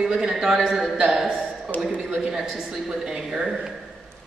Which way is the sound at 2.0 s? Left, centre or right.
Centre.